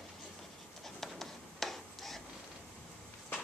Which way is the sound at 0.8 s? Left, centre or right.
Centre.